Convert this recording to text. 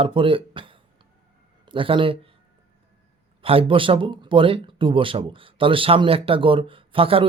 তারপরে এখানে 5 বসাবো, পরে 2 বসাবো। তাহলে সামনে একটা ঘর ফাঁকা।